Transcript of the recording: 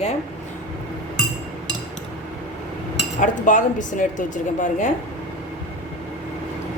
அடுத்து பாதாம் பிசின் எடுத்து வச்சுருக்கேன் பாருங்கள்.